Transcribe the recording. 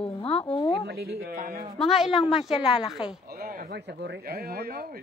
Bunga, oh. Ay, maliliit pa, no? Mga ilang months siya lalaki? Abay, siguro, ay, wala.